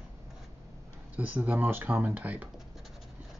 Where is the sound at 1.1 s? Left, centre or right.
Right.